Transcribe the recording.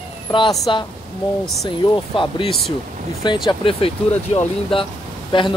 Praça Monsenhor Fabrício, de frente à Prefeitura de Olinda, Pernambuco.